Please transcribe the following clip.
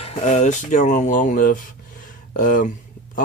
This has gone on long enough. I